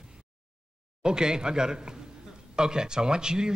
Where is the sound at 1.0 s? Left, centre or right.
Right.